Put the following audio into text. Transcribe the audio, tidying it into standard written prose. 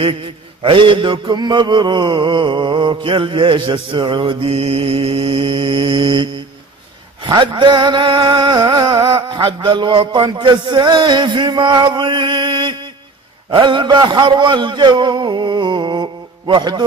عيدكم مبروك يا الجيش السعودي. حدنا حد الوطن كالسيف ماضي، البحر والجو وحدود.